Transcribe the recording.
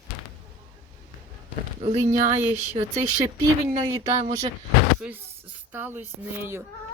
Линяє, що цей ще півень налітає, може, щось сталося з нею.